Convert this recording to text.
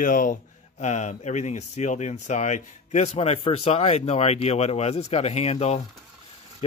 Everything is sealed inside. This one I first saw, I had no idea what it was. It's got a handle.